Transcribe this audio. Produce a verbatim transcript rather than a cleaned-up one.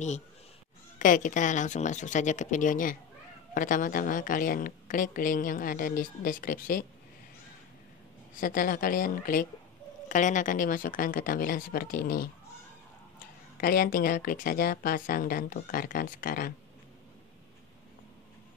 Oke, kita langsung masuk saja ke videonya. Pertama-tama kalian klik link yang ada di deskripsi. Setelah kalian klik, kalian akan dimasukkan ke tampilan seperti ini. Kalian tinggal klik saja pasang dan tukarkan sekarang.